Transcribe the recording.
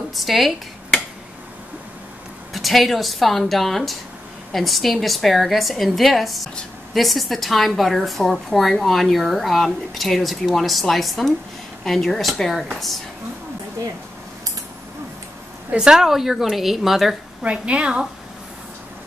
Steak, potatoes fondant, and steamed asparagus. And this is the thyme butter for pouring on your potatoes if you want to slice them, and your asparagus. Oh, right there. Is that all you're going to eat, Mother? Right now.